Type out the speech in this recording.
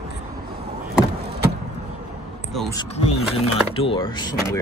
Those screws in my door somewhere.